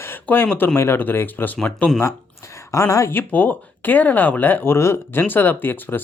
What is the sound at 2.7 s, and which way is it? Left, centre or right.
Speech, left.